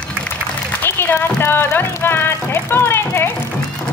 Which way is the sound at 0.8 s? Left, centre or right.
Left.